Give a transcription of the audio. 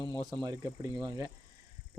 மோசமாக இருக்குது அப்படிங்குவாங்க.